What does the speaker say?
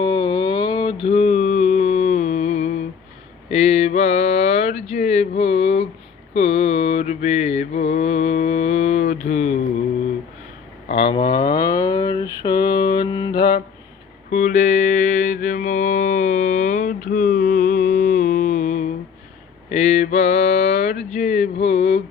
মধু, এবার যে ভোগ করবে বধূ। আমার সন্ধ্যা ফুলের মধু, এবার যে ভোগ।